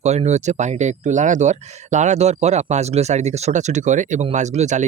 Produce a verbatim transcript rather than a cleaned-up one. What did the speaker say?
করণীয় হচ্ছে পানিটা একটু লাড়া দেওয়ার। লাড়া দেওয়ার পর মাছগুলো চারিদিকে ছোটাছুটি করে এবং মাছগুলো জালে।